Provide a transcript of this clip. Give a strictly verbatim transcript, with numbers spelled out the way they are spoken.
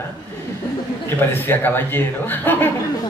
Que parecía caballero.